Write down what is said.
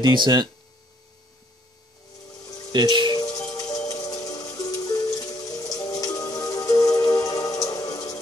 Decent. Ish.